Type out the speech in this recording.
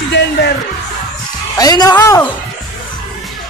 Denver. Ayun ako!